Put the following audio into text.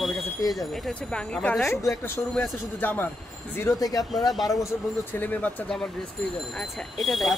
আমাদের কাছে পেয়ে যাবেন। এটা হচ্ছে বাঙ্গি কালার। আমাদের শুধু একটা শোরুমে আছে শুধু জামার, 0 থেকে আপনারা 12 বছর পর্যন্ত ছেলে মেয়ে বাচ্চা জামার ড্রেস পেয়ে যাবেন। আচ্ছা, এটা দেখেন।